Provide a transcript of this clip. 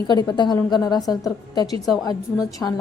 कढीपत्ता घालून करणार असाल तर त्याची चव अजूनच छान.